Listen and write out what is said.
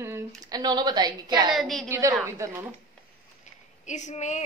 नोनो बताएगी क्या है। दीदी इधर हो, इधर नोनो। इसमें।